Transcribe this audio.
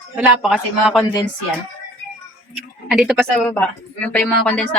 Wala pa kasi mga condense yan. Andito pa sa baba. Meron pa yung mga condense.